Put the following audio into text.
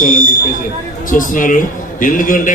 అని చెప్పేసి చూస్తున్నారు. ఎందుకంటే.